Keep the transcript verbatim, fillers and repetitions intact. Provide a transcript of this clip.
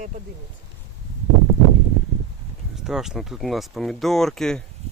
Поднимется. Страшно, тут у нас помідорки.